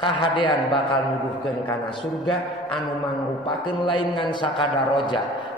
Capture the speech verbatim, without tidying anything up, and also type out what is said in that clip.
Kahadean bakal nuduhkeun kana surga anu mangrupakeun lain ngan sakadar roja.